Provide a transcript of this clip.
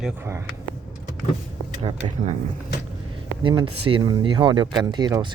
ลี้ยวขวา กลับไปข้างหลัง นี่มันซีลมันยี่ห้อเดียวกันที่เรา